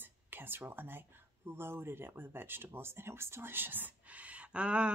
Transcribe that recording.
casserole, and I loaded it with vegetables, and it was delicious.